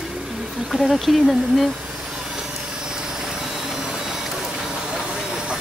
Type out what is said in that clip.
桜が綺麗なんだね。